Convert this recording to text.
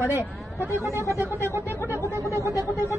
で、コテコテコテコテコテコテコテコテコテコテコ。